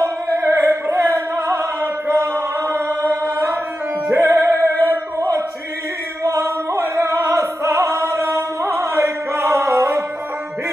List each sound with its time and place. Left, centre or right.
0.0 s opera: right
3.3 s chant: right
4.1 s music: right
4.8 s a sound: right
6.2 s music: right